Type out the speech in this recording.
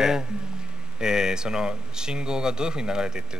で、その信号がどういうふうに流れていってる。